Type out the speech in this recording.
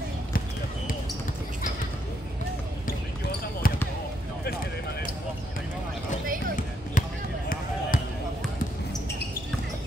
你叫我心我入咗喎，跟住你問你。